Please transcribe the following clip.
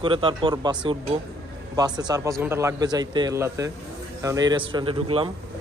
করে তারপর বাসে উঠবো। বাসে 4-5 ঘন্টা লাগবে যাইতে এল্লাতে। এখন এই রেস্টুরেন্টে ঢুকলাম।